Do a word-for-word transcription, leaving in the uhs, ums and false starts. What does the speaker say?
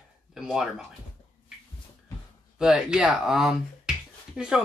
than watermelon. But yeah, um, just don't.